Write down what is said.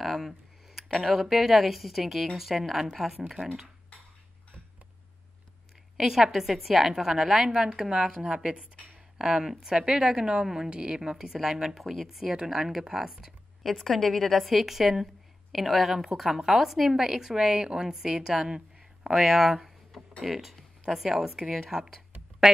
dann eure Bilder richtig den Gegenständen anpassen könnt. Ich habe das jetzt hier einfach an der Leinwand gemacht und habe jetzt zwei Bilder genommen und die eben auf diese Leinwand projiziert und angepasst. Jetzt könnt ihr wieder das Häkchen in eurem Programm rausnehmen bei Xray und seht dann euer Bild, das ihr ausgewählt habt. Bei